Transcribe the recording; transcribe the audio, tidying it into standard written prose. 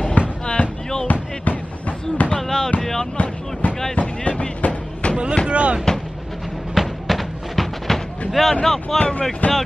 And yo, it is super loud here. I'm not sure if you guys can hear me, but look around. They are not fireworks, they are